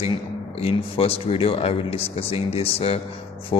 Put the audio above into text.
In first video I will discussing this four.